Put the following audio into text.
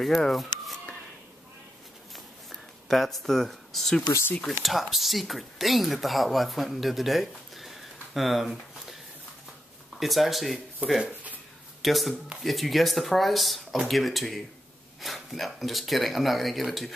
We go. That's the super secret, top secret thing that the Hotwife went and did today. It's actually, okay, if you guess the price, I'll give it to you. No, I'm just kidding. I'm not going to give it to you.